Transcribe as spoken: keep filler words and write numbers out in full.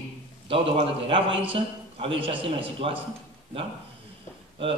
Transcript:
Dau dovadă de reavoință, avem și asemenea situații, da?